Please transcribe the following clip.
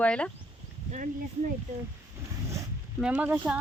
धुवायला? आणल्याच नाही तर. मी मग अशा.